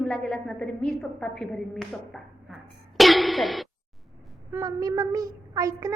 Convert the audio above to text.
जिमला गेलास ना तरी मी स्वतः फी भरीन, मी स्वतः. हां, चल. मम्मी, मम्मी, ऐक ना.